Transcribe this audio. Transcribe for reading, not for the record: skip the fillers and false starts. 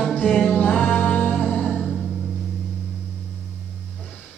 Apelar.